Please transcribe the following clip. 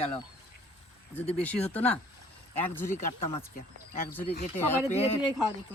গেল, যদি বেশি হতো না এক ঝুড়ি কাটতাম আজকে, এক ঝুড়ি কেটে খাওয়া যেত।